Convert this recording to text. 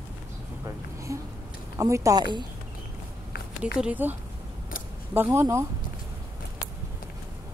Okay. Amoy tae. Dito, dito. Bango, no?